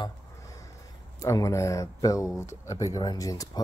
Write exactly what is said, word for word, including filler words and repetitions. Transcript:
I'm gonna build a bigger engine to put.